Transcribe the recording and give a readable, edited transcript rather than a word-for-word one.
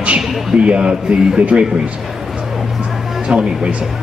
The draperies. Telling me, wait a second.